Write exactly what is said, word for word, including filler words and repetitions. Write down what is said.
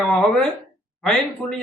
নেওয়া হবে। ফাইন কুলি।